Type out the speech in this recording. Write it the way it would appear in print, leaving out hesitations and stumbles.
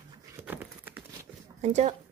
앉아.